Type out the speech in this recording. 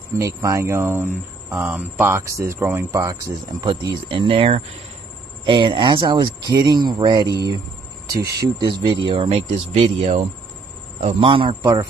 Make my own boxes, growing boxes, and put these in there. And as I was getting ready to shoot this video or make this video of monarch butterfly.